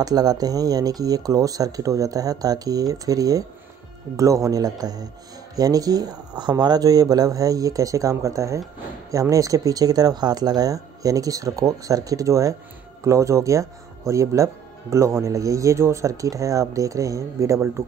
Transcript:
हाथ लगाते हैं, यानी कि ये क्लोज सर्किट हो जाता है, ताकि ये फिर ये ग्लो होने लगता है। यानी कि हमारा जो ये बल्ब है ये कैसे काम करता है कि हमने इसके पीछे की तरफ हाथ लगाया, यानी कि सर्किट जो है क्लोज हो गया और ये बल्ब ग्लो होने लगे। ये जो सर्किट है आप देख रहे हैं B22।